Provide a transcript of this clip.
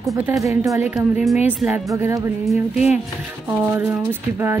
आपको पता है रेंट वाले कमरे में स्लैब वगैरह बनी हुई होती हैं और उसके बाद।